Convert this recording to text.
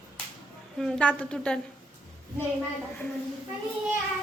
दात तुटन. नाही, माझ्या दातामध्ये. आणि हे.